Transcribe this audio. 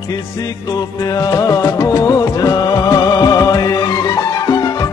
किसी को प्यार हो जाए।